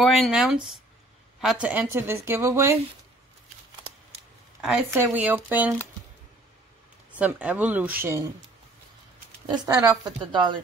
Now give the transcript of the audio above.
Before I announce how to enter this giveaway, I say we open some Evolution. Let's start off with the Dollar.